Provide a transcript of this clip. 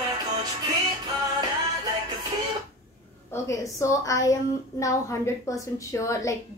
Okay, so I am now 100% sure, like